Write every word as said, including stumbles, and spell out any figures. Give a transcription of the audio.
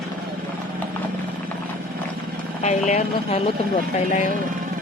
ไปแล้วนะคะรถตำรวจไปแล้ว